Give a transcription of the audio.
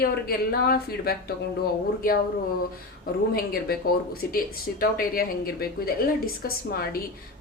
ಅವ್ರಿಗೆಲ್ಲ ಫೀಡ್ಬ್ಯಾಕ್ ತೊಗೊಂಡು, ಅವ್ರಿಗೆ ಅವರು ರೂಮ್ ಹೆಂಗಿರಬೇಕು, ಅವ್ರ ಸಿಟ್ಔಟ್ ಏರಿಯಾ ಹೆಂಗಿರಬೇಕು, ಇದೆಲ್ಲ ಡಿಸ್ಕಸ್ ಮಾಡಿ.